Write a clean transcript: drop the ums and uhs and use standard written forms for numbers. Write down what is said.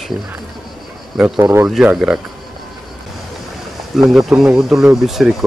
Și meteorologia greacă. Lângă Turnul Vântului e o biserică.